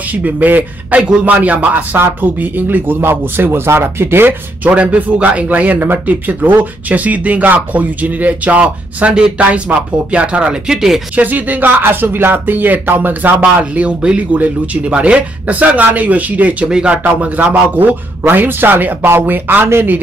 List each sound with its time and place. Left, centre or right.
0.1 s speech: right
4.6 s speech: right; by 11.0 s centre
11.1 s speech: right
11.8 s speech: right
13.4 s speech: right
16.6 s speech: centre
16.9 s speech: right
17.7 s speech: right